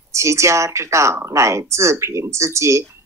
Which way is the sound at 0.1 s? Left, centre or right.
Right.